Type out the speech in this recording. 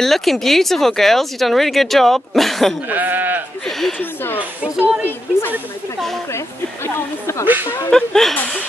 Looking beautiful, girls. You've done a really good job.